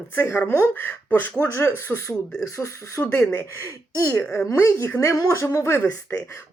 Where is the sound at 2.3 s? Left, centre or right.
Left.